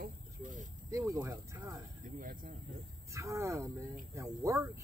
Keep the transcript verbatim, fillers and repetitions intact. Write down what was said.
That's right. Then we gonna have time. Then we got time. Time, man. And work.